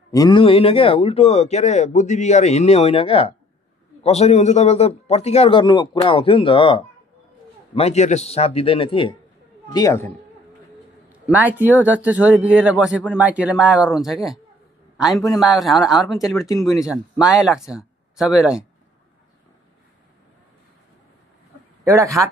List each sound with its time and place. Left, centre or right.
0.1 s speech: centre
11.3 s a man's voice: centre
21.8 s a man's voice: centre